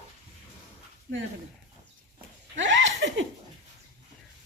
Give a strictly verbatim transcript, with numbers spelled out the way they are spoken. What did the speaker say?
Belə belə.